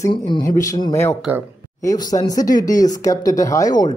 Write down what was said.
Inhibition may occur. If sensitivity is kept at a high voltage,